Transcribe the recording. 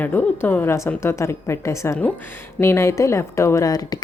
So రసంతో తనకి పెట్టేశాను. నేనైతే లెఫ్ట్ ఓవర్ అరటికాయ.